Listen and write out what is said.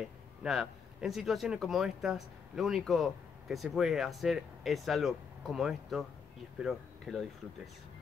Nada, en situaciones como estas, lo único que se puede hacer es algo como esto y espero que lo disfrutes.